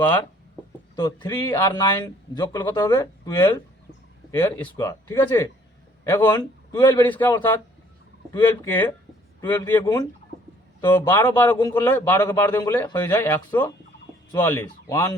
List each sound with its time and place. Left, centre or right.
0.9 s a man's voice: centre